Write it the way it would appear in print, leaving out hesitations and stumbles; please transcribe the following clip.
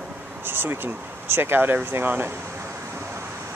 Just so we can check out everything on it.